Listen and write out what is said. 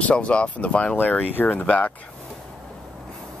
Ourselves off in the vinyl area here in the back.